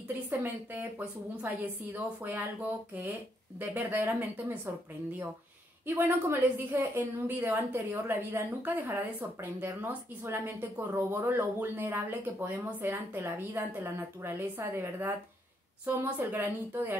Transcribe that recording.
Y tristemente, pues hubo un fallecido, fue algo que verdaderamente me sorprendió. Y bueno, como les dije en un video anterior, la vida nunca dejará de sorprendernos y solamente corroboro lo vulnerable que podemos ser ante la vida, ante la naturaleza. De verdad, somos el granito de